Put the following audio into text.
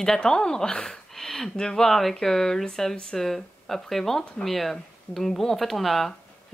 D'attendre, de voir avec le service après-vente, mais donc bon, en fait on a...